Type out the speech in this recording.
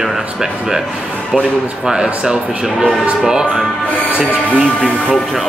Aspect of it. Bodybuilding is quite a selfish and lonely sport, and since we've been coaching at